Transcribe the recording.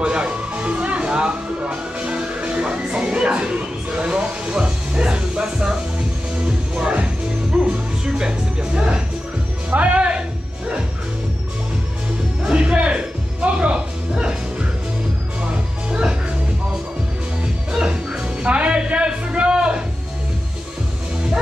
Derrière. Là, voilà. Voilà. Sans c'est vraiment, voilà. C'est le bassin. Voilà. Boum. Super, c'est bien. Allez, allez. Nickel. Encore. Voilà. Encore. Allez, 15 secondes.